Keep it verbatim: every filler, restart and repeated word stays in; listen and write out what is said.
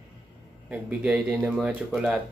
Nagbigay din ng mga tsokolate.